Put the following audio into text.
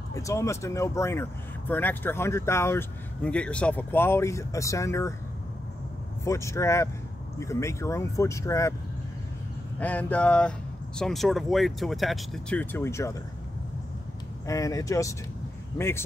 It's almost a no-brainer. For an extra $100, you can get yourself a quality ascender, foot strap. You can make your own foot strap, and some sort of way to attach the two to each other. And it just makes